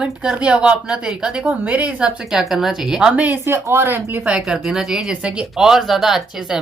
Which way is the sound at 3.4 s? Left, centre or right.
Right.